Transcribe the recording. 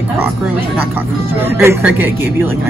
Cockroach, or not cockroach, or cricket gave you like an